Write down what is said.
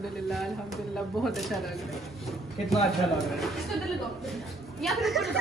अल्हम्दुलिल्लाह, अल्हम्दुलिल्लाह, बहुत अच्छा लग रहा है। कितना अच्छा लग रहा है। इसको इधर लगाओ या फिर ऊपर।